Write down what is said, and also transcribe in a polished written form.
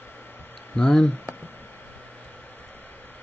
Nine.